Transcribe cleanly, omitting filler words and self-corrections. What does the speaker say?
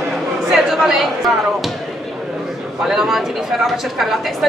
Sergio Valenti, Ferraro, palla in avanti di Ferraro a cercare la testa.